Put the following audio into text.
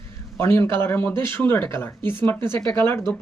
Onion কালারের মধ্যে সুন্দর একটা কালার, স্মার্টনেস একটা কালার।